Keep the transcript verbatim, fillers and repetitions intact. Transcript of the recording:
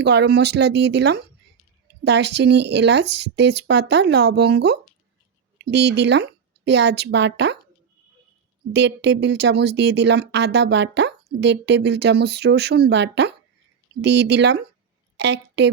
গরম মশলা দিয়ে দিলাম দারচিনি, এলাচ, তেজপাতা, লবঙ্গ। দিয়ে দিলাম পেঁয়াজ বাটা, দেড় টেবিল চামচ দিয়ে দিলাম আদা বাটা, দেড় টেবিল চামচ রসুন বাটা, দিয়ে দিলাম এক টেবিল।